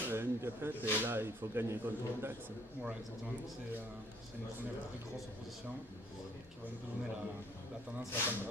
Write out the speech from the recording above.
Une défaite et là il faut gagner contre Dax. Voilà, exactement. C'est une première très grosse opposition qui va nous donner la tendance à la température.